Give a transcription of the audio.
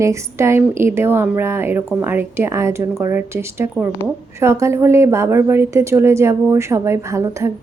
Next time ঈদেও আমরা এরকম আরেকটি আয়োজন করার চেষ্টা করব। সকাল হলে বাবার বাড়িতে চলে যাব। সবাই ভালো থাকবে।